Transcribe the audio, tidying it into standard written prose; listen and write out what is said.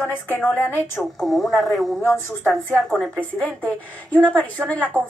Que no le han hecho, como una reunión sustancial con el presidente y una aparición en la